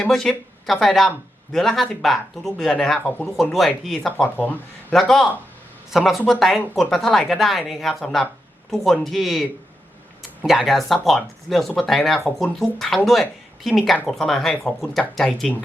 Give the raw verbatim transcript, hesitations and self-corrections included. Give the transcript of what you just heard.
Membership กาแฟดำเดือนละ ห้าสิบ บาท ทุกๆ เดือนนะฮะขอบคุณทุกคนด้วยที่ support ผม แล้วก็สำหรับ Super Thanks กดมาเท่าไหร่ก็ได้นะครับสำหรับทุกคนที่ อยากจะ support เรื่อง Super Thanks นะขอบคุณทุกครั้งด้วยที่มีการกดเข้ามาให้ขอบคุณจากใจจริง